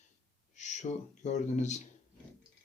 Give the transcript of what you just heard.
Şu gördüğünüz.